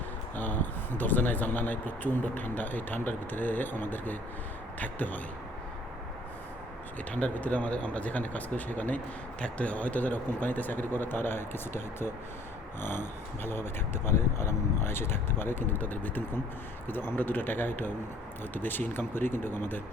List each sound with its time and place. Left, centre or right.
0.3 s speech: left
7.1 s speech: left